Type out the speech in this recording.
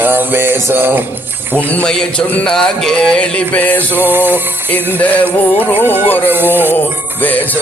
வேஷம். உண்மையை சொன்னா கேலி பேசும், இந்த ஊரும் உறவும் வேஷம்.